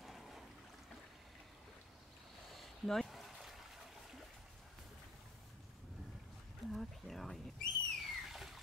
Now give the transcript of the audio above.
Non. Ah, puis alors,